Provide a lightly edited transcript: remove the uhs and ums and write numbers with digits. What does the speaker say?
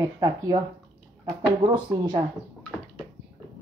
É que tá aqui, ó. Tá ficando grossinho já.